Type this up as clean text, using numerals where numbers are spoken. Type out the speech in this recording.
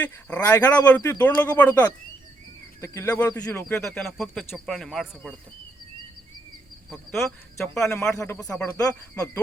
रायगडावरती दोन लोक पडतात, तर किल्ल्यावरती जी लोक येतात त्यांना फक्त चप्पल आणि माठ सापडतं, फक्त चप्पल आणि माठ सापडतं. मग दोन.